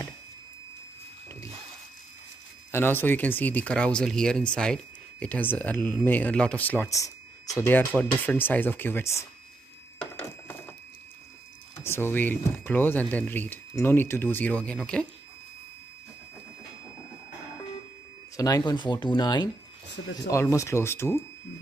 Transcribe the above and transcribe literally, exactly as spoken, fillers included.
To the, and also you can see the carousel here inside. It has a, a lot of slots, so they are for different size of cuvettes. So we'll close and then read. No need to do zero again, okay? So nine point four two nine So that's is almost close to.